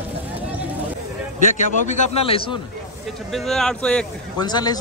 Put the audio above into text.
भैया, क्या भाव बिका अपना लहसुन? ये 26,801। कौन सा लहसुन?